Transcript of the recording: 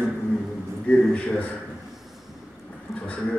Делим сейчас.